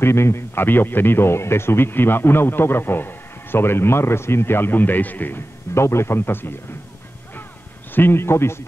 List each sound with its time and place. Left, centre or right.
0.0 s speech: left
5.8 s speech: left
7.9 s speech: left